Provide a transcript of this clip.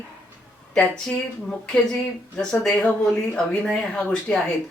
त्याची मुख्य जी जसं देहबोली, अभिनय ह्या गोष्टी आहेत.